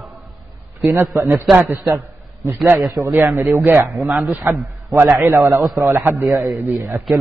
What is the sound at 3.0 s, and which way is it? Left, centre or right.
Speech, right.